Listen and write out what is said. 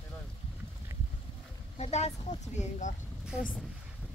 دست خود بی انگار.